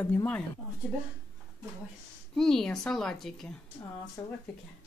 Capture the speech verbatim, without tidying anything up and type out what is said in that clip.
Обнимаю. А у тебя? Давай. Не, салатики. А, салатики.